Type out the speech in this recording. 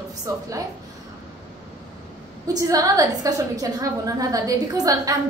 Of soft life, which is another discussion we can have on another day, because I'm